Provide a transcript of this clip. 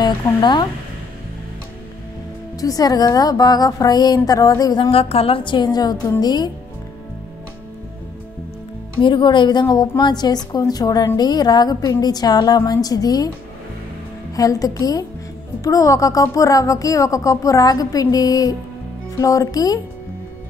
లేకుండా. చూసారు కదా, బాగా ఫ్రై అయిన తర్వాత ఈ విధంగా కలర్ చేంజ్ అవుతుంది. మీరు కూడా ఈ విధంగా ఉప్మా చేసుకొని చూడండి. రాగిపిండి చాలా మంచిది హెల్త్కి. ఇప్పుడు ఒక కప్పు రవ్వకి ఒక కప్పు రాగిపిండి ఫ్లోర్కి.